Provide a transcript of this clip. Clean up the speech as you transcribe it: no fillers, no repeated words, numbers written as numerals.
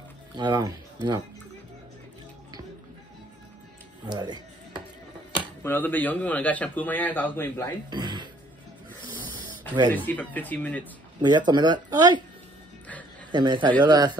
Ahí vamos, no. Órale. When I was a bit younger, when I got shampoo in my eyes, I was going blind. I couldn't see for 15 minutes. Voy a comer. ¡Ay! Se me salió la.